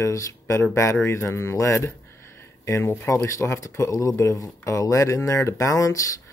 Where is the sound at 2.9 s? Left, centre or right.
Left.